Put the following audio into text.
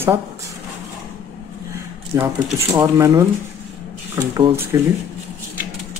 साथ यहाँ पे कुछ और मैनुअल कंट्रोल्स के लिए।